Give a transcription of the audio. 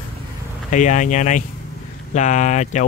Thì nhà này là chủ.